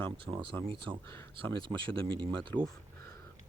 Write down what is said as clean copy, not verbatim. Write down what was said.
Samcem a samicą. Samiec ma 7 mm.